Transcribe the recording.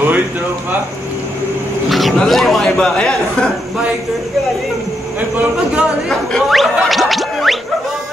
Uy, tropa. Nasaan yung mga iba? Ayan! Biker. Galing. Ay, parang galing.